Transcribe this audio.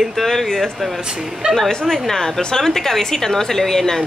En todo el video estaba así. No, eso no es nada, pero solamente cabecita no se le veía en.